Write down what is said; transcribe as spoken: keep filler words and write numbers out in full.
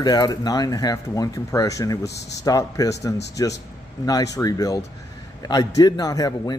Out at nine and a half to one compression. It was stock pistons, just nice rebuild. I did not have a winch.